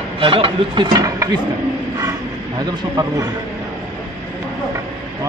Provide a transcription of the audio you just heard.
هذا le triskel، هذا باش نقربوا به.